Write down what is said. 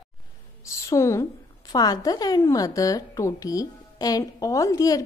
Soon, father and mother Toddy and all their